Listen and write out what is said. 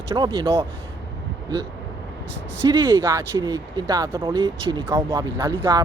ကျွန်တော်ပြင်တော့ စီရီကအခြေအနေအင်တာတော်တော်လေးအခြေအနေကောင်းသွားပြီ။လာလီဂါ။